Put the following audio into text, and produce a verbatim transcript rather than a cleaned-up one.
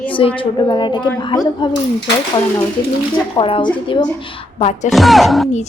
So এই ছোটোবেলাটাকে ভালোভাবে enjoy করানো উচিত, এনজয় করা উচিত এবং বাচ্চার সঙ্গে সঙ্গে নিজে।